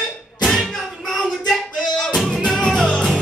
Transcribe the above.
Ain't nothing wrong with that. Well, no.